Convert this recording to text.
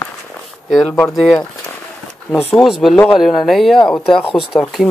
البرديات. نصوص باللغة اليونانية وتأخذ ترقيم.